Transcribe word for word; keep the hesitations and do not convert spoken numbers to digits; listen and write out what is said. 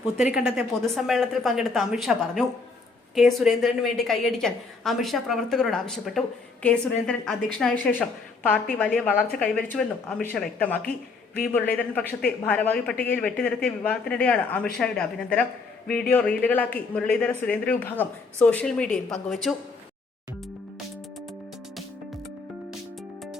പുത്തരിക്കണ്ടത്തെ പൊതുസമ്മേളനത്തിൽ പങ്കെടുത്ത അമിത്ഷാ പറഞ്ഞു. കെ സുരേന്ദ്രന് വേണ്ടി കൈയടിക്കാൻ അമിത്ഷാ പ്രവർത്തകരോട് ആവശ്യപ്പെട്ടു. കെ സുരേന്ദ്രൻ അധ്യക്ഷനായ ശേഷം പാർട്ടി വലിയ വളർച്ച കൈവരിച്ചുവെന്നും അമിത്ഷാ വ്യക്തമാക്കി. വി മുരളീധരൻ പക്ഷത്തെ ഭാരവാഹി പട്ടികയിൽ വെട്ടിനിർത്തിയ വിവാദത്തിനിടെയാണ് അമിത്ഷായുടെ അഭിനന്ദനം. വീഡിയോ റീലുകളാക്കി മുരളീധര സുരേന്ദ്ര വിഭാഗം സോഷ്യൽ മീഡിയയിൽ പങ്കുവച്ചു.